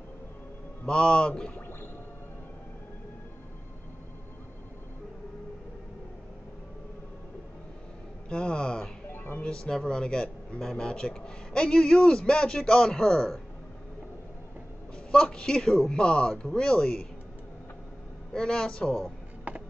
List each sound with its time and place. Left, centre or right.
0.8 s a man's voice: centre
8.3 s a man's voice: centre
9.1 s music: left
9.4 s a man's voice: centre
15.0 s a man's voice: centre
18.3 s a man's voice: centre